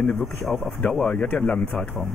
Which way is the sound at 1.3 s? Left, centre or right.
Centre.